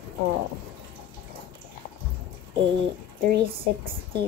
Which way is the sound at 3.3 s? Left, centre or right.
Right.